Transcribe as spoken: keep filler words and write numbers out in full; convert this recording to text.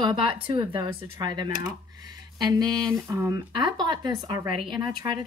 So I bought two of those to try them out. And then um, I bought this already and I tried it.